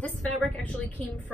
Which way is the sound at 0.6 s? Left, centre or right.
Left.